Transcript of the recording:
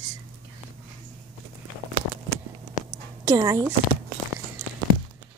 Guys.